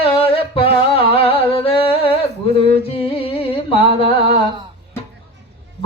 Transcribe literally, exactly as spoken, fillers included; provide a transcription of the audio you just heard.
પાર રે ગુરુજી મારા.